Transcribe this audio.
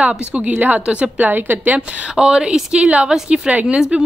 आप इसको गीले हाथों से अप्लाई करते हैं। और इसके अलावा इसकी फ्रेगनेंस भी।